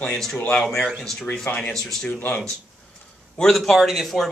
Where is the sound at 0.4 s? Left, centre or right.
Left.